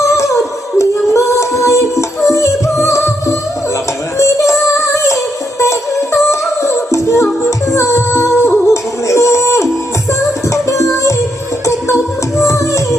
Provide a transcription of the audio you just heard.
ดเมียงไม้ให้พอง รับไหมวะ ไม่ได้ แต่งต้องหลอกเต้า แน่สักเท่าใด จะตบให้